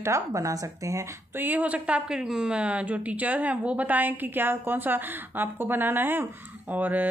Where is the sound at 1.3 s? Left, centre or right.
Right.